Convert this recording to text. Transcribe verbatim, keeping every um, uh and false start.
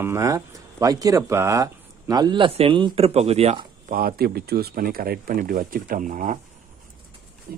நம்ம வைக்கிறப்ப நல்ல சென்ட்ரு பகுதியாக பார்த்து இப்படி சூஸ் பண்ணி கரெக்ட் பண்ணி இப்படி வச்சுக்கிட்டோம்னா.